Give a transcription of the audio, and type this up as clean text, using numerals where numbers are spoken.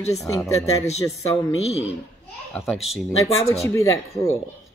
I just think that that is just so mean. I think she needs Like, why would you be that cruel?